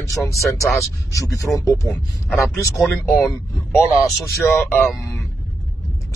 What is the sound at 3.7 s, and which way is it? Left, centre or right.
Speech, left.